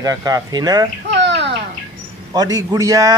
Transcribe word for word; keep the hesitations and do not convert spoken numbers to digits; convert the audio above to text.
काफी ना। हाँ। और ये गुड़िया।